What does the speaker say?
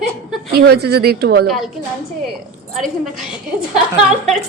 কি হয়েছে যদি একটু বলো। কালকে লাঞ্চে আরিফিন দা খাইয়েছে।